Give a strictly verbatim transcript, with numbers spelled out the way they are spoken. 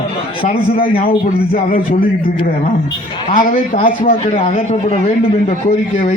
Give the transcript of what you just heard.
சரசு தான் ஞாபகப்படுத்துச்சு, அதான் சொல்லிக்கிட்டு இருக்கிறேன் நான். ஆகவே டாஸ்மாக் கடை அகற்றப்பட வேண்டும் என்ற கோரிக்கையை.